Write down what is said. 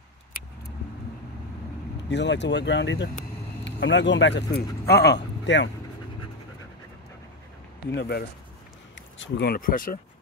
You don't like the wet ground either? I'm not going back to food. Uh-uh. Down. You know better. So we're going to pressure.